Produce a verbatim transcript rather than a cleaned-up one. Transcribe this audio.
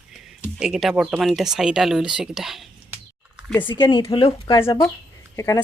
এইকেইটা বৰ্তমান এতিয়া চাৰিটা লৈ লৈছোঁ। এইকেইটা বেছিকৈ নি থ'লেও শুকাই যাব, সেইকাৰণে।